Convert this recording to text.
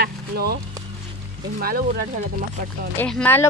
No, es malo burlarse de las demás personas. Es malo.